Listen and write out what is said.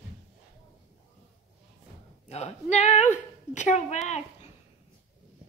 No! No! Go back!